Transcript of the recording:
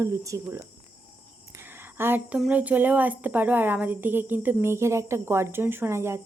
লুচিগুলো। আর তোমরা চলেও আসতে পারো। আর আমাদের দিকে কিন্তু মেঘের একটা গর্জন শোনা যাচ্ছে।